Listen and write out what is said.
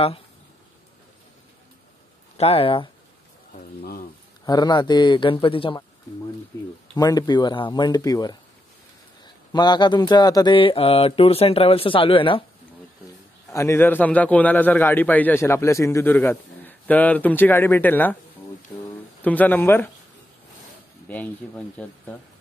काय आहे हा? हरणा, ते गणपतीच्या मंडपीवर. हा, मंडपीवर. मग काका, तुमचं आता ते tours and travels चालू आहे ना? आणि जर समजा कोणाला जर गाडी पाहिजे असेल आपल्या सिंधुदुर्गात, तर तुमची गाडी भेटेल ना? तुमचा नंबर? 8275.